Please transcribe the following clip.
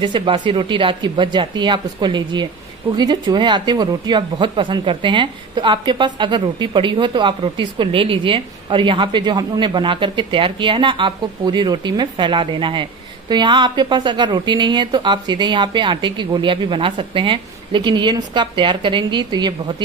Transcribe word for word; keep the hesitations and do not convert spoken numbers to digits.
जैसे बासी रोटी रात की बच जाती है, आप उसको लीजिए, क्योंकि जो चूहे आते हैं वो रोटी आप बहुत पसंद करते हैं। तो आपके पास अगर रोटी पड़ी हो तो आप रोटी इसको ले लीजिए और यहाँ पे जो हम लोग ने बना करके तैयार किया है ना, आपको पूरी रोटी में फैला देना है। तो यहाँ आपके पास अगर रोटी नहीं है तो आप सीधे यहाँ पे आटे की गोलियां भी बना सकते हैं, लेकिन ये नुस्खा आप तैयार करेंगी तो ये बहुत ही।